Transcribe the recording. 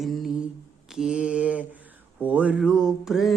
എനിക്ക് ഒരു.